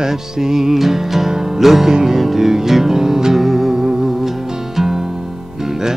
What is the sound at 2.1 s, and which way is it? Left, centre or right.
Music, centre.